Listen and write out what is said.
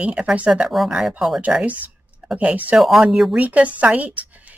If I said that wrong, I apologize. Okay, so on Eureka's site,